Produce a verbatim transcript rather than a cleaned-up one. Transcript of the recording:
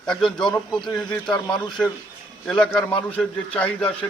একজন জনপ্রতিনিধি তার মানুষের, এলাকার মানুষের যে চাহিদা সে।